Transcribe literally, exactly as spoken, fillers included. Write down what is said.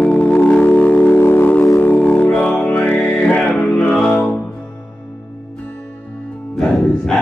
Only heaven knows. That is.